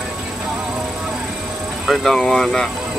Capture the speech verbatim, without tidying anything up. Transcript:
Right down the line that.